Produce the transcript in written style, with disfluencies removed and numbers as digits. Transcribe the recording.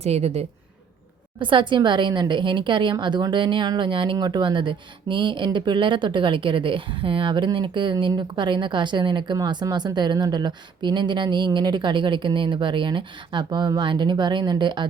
ചെയ്തത്? അപ്പോൾ സച്ചിൻ പറയുന്നുണ്ട്, എനിക്കറിയാം, അതുകൊണ്ട് തന്നെയാണല്ലോ ഞാൻ ഇങ്ങോട്ട് വന്നത്. നീ എന്റെ പിള്ളേരെ തൊട്ട് കളിക്കരുത്. അവർ നിനക്ക് പറയുന്ന കാശ് നിനക്ക് മാസം മാസം തരുന്നുണ്ടല്ലോ, പിന്നെന്തിനാ നീ ഇങ്ങനെ ഒരു കളി കളിക്കുന്നതെന്ന് പറയാണ്. അപ്പോൾ ആന്റണി പറയുന്നുണ്ട്,